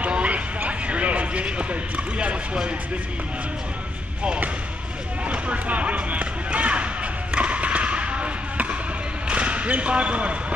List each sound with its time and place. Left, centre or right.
0.0 s vehicle: right
0.7 s basketball bounce: right
5.3 s a sound: right
9.3 s basketball bounce: right
9.7 s speech: right